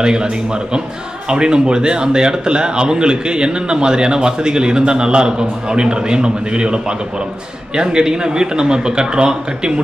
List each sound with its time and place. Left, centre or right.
0.0 s a man's voice: right
1.3 s a man's voice: right